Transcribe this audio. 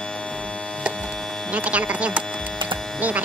Ya no esté quedando torcido. Viene para